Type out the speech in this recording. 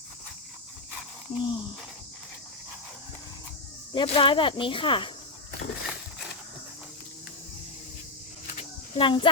นี่ เรียบร้อยแบบนี้ค่ะ หลังจาก